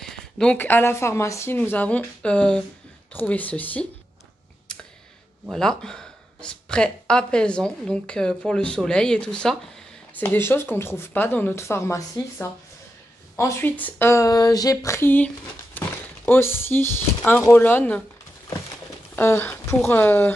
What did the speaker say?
Donc à la pharmacie, nous avons trouvé ceci. Voilà. Spray apaisant, donc pour le soleil et tout ça. C'est des choses qu'on ne trouve pas dans notre pharmacie, ça. Ensuite, j'ai pris aussi un roll-on pour